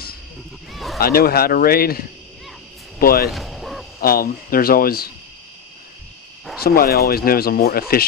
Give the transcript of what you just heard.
I know how to raid, but there's always somebody always knows a more efficient.